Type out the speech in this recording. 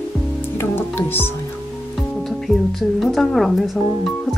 이런 것도 있어요. 어차피 요즘 화장을 안 해서.